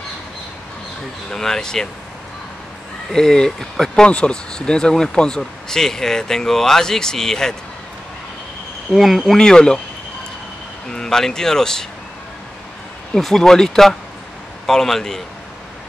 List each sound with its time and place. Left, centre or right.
1.3 s speech: centre
3.1 s speech: centre
4.1 s speech: centre
8.9 s speech: centre
9.4 s speech: centre
10.9 s speech: centre
13.1 s speech: centre